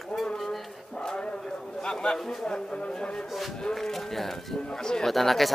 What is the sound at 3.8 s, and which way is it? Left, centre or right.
Speech, centre.